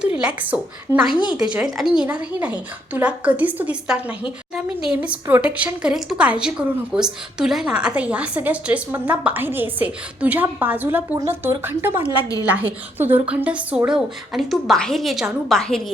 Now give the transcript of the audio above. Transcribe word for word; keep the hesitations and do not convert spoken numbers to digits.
तू relax हो. नाही आहे इथे जयंत आणि येणारही नाही. तुला कधीच तो दिसणार नाही. तुला मी नेहमीच प्रोटेक्शन करेल, तू काळजी करू नकोस. तुला ना आता या सगळ्या स्ट्रेसमधनं बाहेर यायचे. तुझ्या बाजूला पूर्ण दोरखंड बांधला गेलेला आहे, तो दोरखंड सोडव आणि तू बाहेर ये जानू, बाहेर ये.